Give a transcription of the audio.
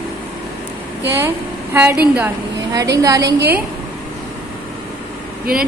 के हेडिंग डालनी है। हेडिंग डालेंगे यूनिट।